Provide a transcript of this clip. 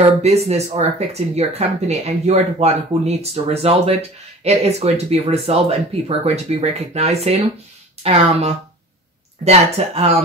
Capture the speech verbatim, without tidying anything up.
Business or affecting your company, and you're the one who needs to resolve it. It is going to be resolved, and people are going to be recognizing um, that um,